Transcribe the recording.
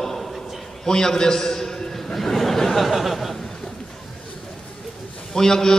翻訳です。翻訳。